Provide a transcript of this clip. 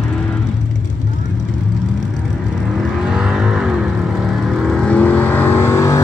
(no speech)